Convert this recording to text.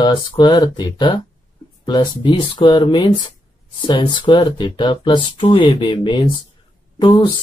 Cos square theta plus b square means sin square theta plus 2ab means 2.